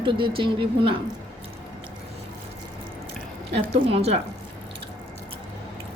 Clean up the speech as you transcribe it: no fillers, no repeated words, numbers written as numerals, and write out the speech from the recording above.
দিয়ে চিংড়ি ভুনা এত মজা।